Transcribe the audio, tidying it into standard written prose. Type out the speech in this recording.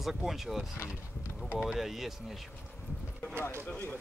Закончилось и, грубо говоря, есть нечего.